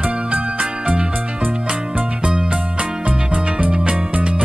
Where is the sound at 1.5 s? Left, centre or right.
Right.